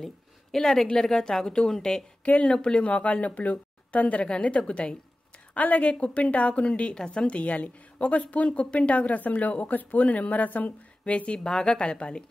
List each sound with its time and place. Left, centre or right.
0.0 s a woman's voice: centre
2.2 s a woman's voice: left
11.4 s a woman's voice: centre